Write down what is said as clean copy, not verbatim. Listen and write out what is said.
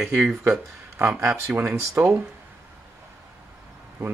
Here you've got apps you want to install. You want